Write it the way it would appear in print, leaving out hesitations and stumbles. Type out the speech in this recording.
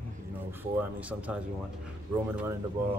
You know, four. I mean, sometimes we want Roman running the ball.